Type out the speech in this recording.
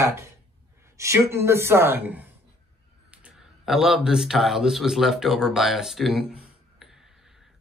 Shooting the sun. I love this tile. This was left over by a student.